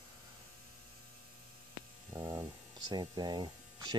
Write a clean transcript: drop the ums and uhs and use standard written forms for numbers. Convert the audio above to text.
Same thing.